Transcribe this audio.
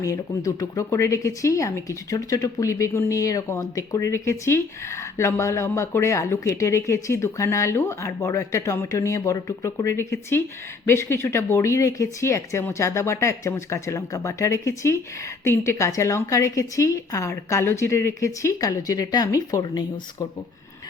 আমি এরকম দু টুকরো করে রেখেছি। আমি কিছু ছোট ছোট পুলি বেগুন নিয়ে এরকম অর্ধেক করে রেখেছি। লম্বা লম্বা করে আলু কেটে রেখেছি, দুখানা আলু, আর বড় একটা টমেটো নিয়ে বড় টুকরো করে রেখেছি। বেশ কিছুটা বড়ি রেখেছি, 1 চামচ আদা বাটা, 1 চামচ কাঁচা লঙ্কা বাটা রেখেছি, 3টে কাঁচা লঙ্কা রেখেছি, আর কালো জিরে রেখেছি। কালো জিরেটা আমি ফোড়নে ইউজ করব।